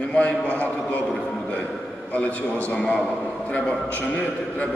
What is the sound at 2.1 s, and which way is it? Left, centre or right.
A man's voice, left.